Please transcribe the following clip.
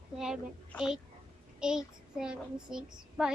7, 8, 8, 7, 6, 5.